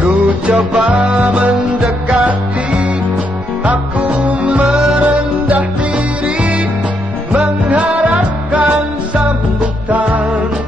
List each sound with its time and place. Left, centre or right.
0.0 s music: right